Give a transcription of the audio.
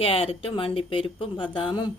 ക്യാരറ്റും അണ്ടിപ്പരിപ്പും ബദാമും.